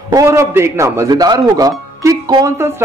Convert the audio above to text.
और अब देखना मजेदार होगा कि कौन सा।